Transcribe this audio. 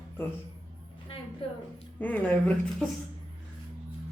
ತೋರ್ಸು. ನಾ ಇಬ್ರು ಅವರು. ನಾ ಇಬ್ಬರೇ ತೋರ್ಸು.